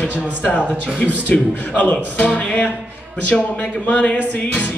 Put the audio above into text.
In the style that you used to. I look funny, but yo, I'm making money. See.